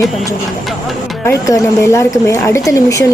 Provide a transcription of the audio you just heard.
பண்ணுறதில்ல. வாழ்க்கை நம்ம எல்லாருக்குமே அடுத்த நிமிஷம்.